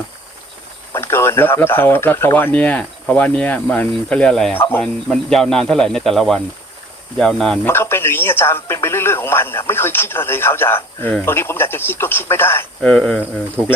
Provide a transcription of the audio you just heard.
มันเกินนะครับ แล้วภาวะเนี้ยมันเขาเรียกอะไรอ่ะมันยาวนานเท่าไหร่ในแต่ละวัน ยาวนานไหม มันก็เป็นอย่างนี้อาจารย์เป็นไปเรื่อยๆของมันน่ะไม่เคยคิดเลยครับอาจารย์ เออ ตรงนี้ผมอยากจะคิดก็คิดไม่ได้ เออเออเออถูก